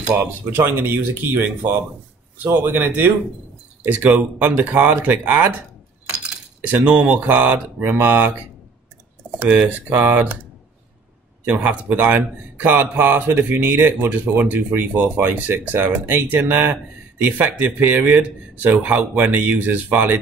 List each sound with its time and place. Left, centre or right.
0.0 s a man's voice: right
3.9 s a man's voice: right
6.8 s a man's voice: right
9.4 s a man's voice: right
11.4 s a man's voice: right